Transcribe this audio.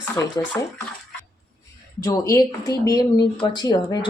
થઈ જશે. જો 1થી 2 મિનિટ પછી હવે.